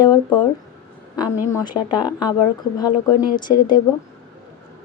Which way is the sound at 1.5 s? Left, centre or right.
Centre.